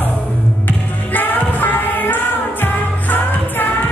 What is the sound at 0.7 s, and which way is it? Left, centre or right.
Music, left.